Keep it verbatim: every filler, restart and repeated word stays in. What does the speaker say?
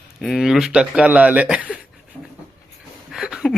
ಇವ್ರು ಸ್ಟಕ್ಕಲ್ಲ ಅಲ್ಲೇ.